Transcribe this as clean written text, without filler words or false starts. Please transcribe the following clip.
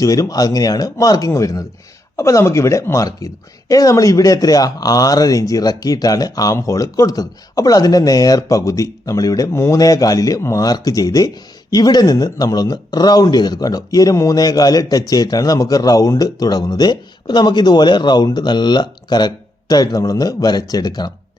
വരും. അങ്ങനെയാണ് മാർക്കിംഗ് വരുന്നത്. അപ്പോൾ നമുക്കിവിടെ മാർക്ക് ചെയ്തു. ഇനി നമ്മൾ ഇവിടെ എത്രയാ? 6.5 ഇഞ്ച് ഇറക്കിയിട്ടാണ് ആം ഹോൾ കൊടുത്തത്. അപ്പോൾ അതിന്റെ നേർപകുതി നമ്മളിവിടെ 3.25 മാർക്ക് ചെയ്ത് ഇവിടെ നിന്ന് നമ്മളൊന്ന് റൗണ്ട് ചെയ്തെടുക്കും. കണ്ടോ, ഈ ഒരു 3.25 ടച്ച് ചെയ്തിട്ടാണ് നമുക്ക് റൗണ്ട് തുടങ്ങുന്നത്. അപ്പോൾ നമുക്കിതുപോലെ റൗണ്ട് നല്ല കറക്റ്റായിട്ട് നമ്മളൊന്ന് വരച്ചെടുക്കണം.